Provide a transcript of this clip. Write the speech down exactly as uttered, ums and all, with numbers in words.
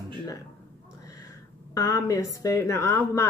No. I miss food. Now, I might.